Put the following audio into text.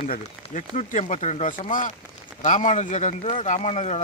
இருந்தது. 882 வருஷமாக ராமானுஜர் வந்து ராமானுஜரோட.